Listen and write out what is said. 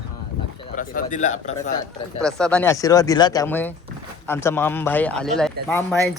प्रसाद दिला, प्रसाद. प्रसाद आणि आशीर्वाद दिला, त्यामुळे आमचा माम भाई आलेला आहे. माम भाई.